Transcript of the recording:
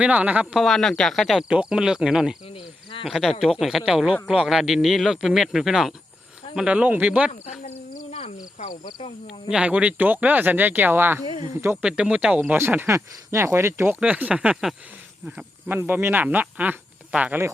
พี่น้องนะครับเพราะว่าเนื่องจากเขาเจ้าจกมันเลิกนี่เนาะนี่ นี่ เขาเจ้าจกนี่เขาเจ้าลกลอกนาดินนี้เลิกเป็นเม็ดนี่พี่น้อง มันจะลงพี่เบิด คันมันมีน้ำมีเข้าบ่ต้องห่วง อย่าให้กูได้จกเด้อสัญญาแก้วว่าจกเป็นแตะมูเจ้าบ่สัน อย่าให้ข่อยได้จกเด้อ นะครับมันบ่มีน้ำเนาะอ่ะปากก็เลย